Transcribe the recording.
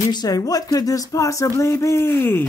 You say, what could this possibly be?